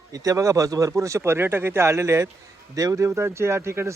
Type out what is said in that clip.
इथे बघा, भरपूर असे पर्यटक इथे आलेले आहेत. देवदेवतांचे या ठिकाणी.